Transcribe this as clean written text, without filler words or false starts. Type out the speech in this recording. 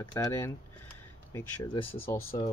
Tuck that in. Make sure this is also